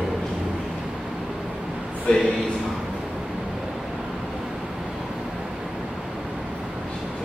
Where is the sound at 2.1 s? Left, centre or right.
Left.